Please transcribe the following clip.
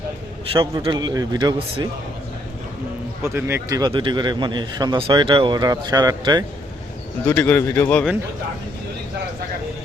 সব রুটের ভিডিও করছি। প্রতিদিন একটি বা দুটি করে, মানে সন্ধ্যা 6টা ও রাত 8:30টায় দুটি করে ভিডিও পাবেন।